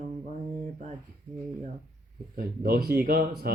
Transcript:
영광의 바지여. 아니, 너희가.